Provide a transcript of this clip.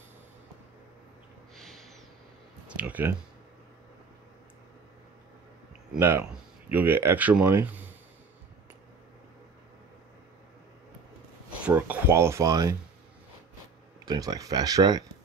Okay. Now, you'll get extra money for qualifying things like FastTrac.